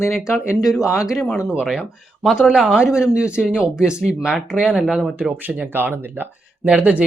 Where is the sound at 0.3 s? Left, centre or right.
Centre.